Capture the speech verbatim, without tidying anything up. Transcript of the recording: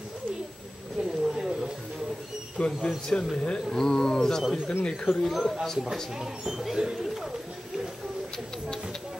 Tuan bian siam he. Zapin kan ngei khari lo. Si bak si bak.